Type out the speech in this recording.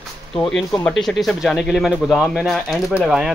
तो इनको मट्टी शट्टी से बचाने के लिए मैंने गोदाम में ना एंड पे लगाए हैं।